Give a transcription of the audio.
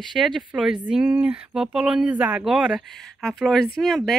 Cheia de florzinha. Vou polinizar agora a florzinha dela.